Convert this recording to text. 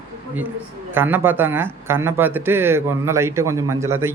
கண்ணை பார்த்தாங்க. கண்ணை பார்த்துட்டு கொஞ்சம் லைட்டாக கொஞ்சம் மஞ்சளாக தான்.